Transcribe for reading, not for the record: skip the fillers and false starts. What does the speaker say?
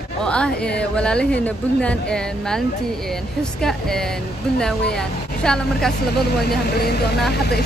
Oo ah walaalaheena Puntland, maalintii xuska Puntland weeyaan. Insha Allah markaas labadaba waan idin hambalyeyn doonaa hadda.